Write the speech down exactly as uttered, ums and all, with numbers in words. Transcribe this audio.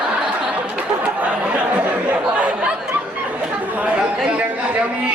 ยังยังมี